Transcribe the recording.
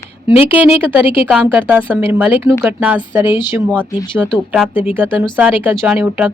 Mechanic તરીકે કામ કરતા સમીર મલિકનું ઘટના સ્થળે જ મોત નીપજ્યું હતું. પ્રાપ્ત વિગત અનુસાર, એક અજાણ્યો ટ્રક